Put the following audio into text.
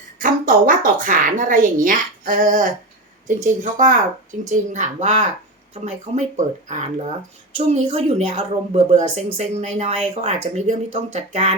คำต่อว่าต่อขานอะไรอย่างเงี้ย เออ จริงๆเขาก็จริง ๆ ถามว่าทำไมเขาไม่เปิดอ่านเหรอ ช่วงนี้เขาอยู่ในอารมณ์เบื่อเบื่อเซ็งเซ็งๆหน่อยๆเขาอาจจะมีเรื่องที่ต้องจัดการ